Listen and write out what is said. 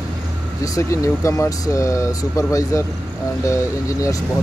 जिससे कि newcomers, supervisor and engineers बहुत।